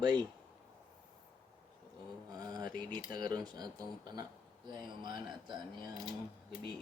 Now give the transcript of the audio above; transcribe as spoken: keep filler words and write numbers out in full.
Bay. So, uh, ready ta karon sa atong pana. Kay mamana ta niyang gabi.